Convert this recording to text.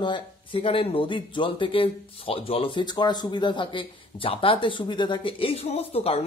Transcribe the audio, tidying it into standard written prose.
হয়, সেখানে নদীর জল থেকে জলসেচ করার সুবিধা থাকে, যাতায়াতের সুবিধা থাকে। এই সমস্ত কারণে।